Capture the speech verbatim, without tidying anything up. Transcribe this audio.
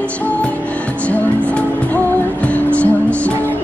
賽，曾分開，曾相。